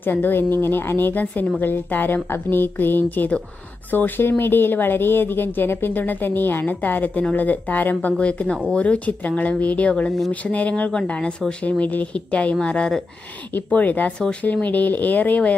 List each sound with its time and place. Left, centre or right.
0.0 s speech: left